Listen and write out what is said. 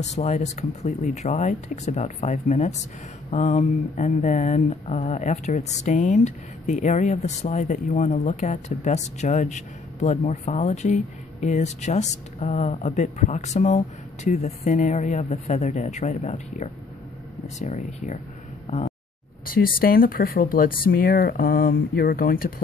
Slide is completely dry. It takes about 5 minutes. And then after it's stained, the area of the slide that you want to look at to best judge blood morphology is just a bit proximal to the thin area of the feathered edge, right about here, this area here. To stain the peripheral blood smear, you're going to